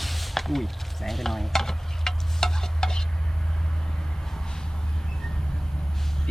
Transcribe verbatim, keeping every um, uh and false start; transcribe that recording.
อุ้ยแสงไปหน่อย